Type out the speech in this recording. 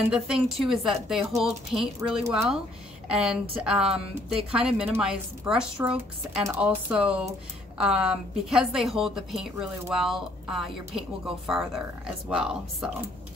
And the thing too is that they hold paint really well, and they kind of minimize brush strokes, and also because they hold the paint really well, your paint will go farther as well. So.